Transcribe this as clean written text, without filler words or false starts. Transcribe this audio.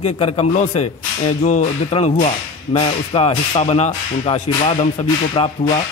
के कर कमलों से जो वितरण हुआ, मैं उसका हिस्सा बना, उनका आशीर्वाद हम सभी को प्राप्त हुआ।